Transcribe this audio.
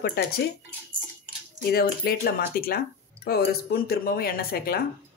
போட்டாச்சு. இதை ஒரு பிளேட்டில் மாற்றிக்கலாம். இப்போ ஒரு ஸ்பூன் திரும்பவும் எண்ணெய் சேர்க்கலாம்.